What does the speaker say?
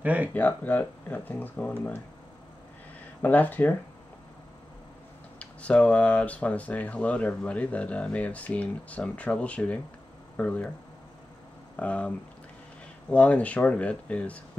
Hey. Yeah, we got things going to my left here. So I just want to say hello to everybody that may have seen some troubleshooting earlier. Long and the short of it is